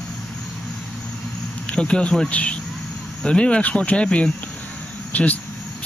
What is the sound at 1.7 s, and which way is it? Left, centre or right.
Speech, centre.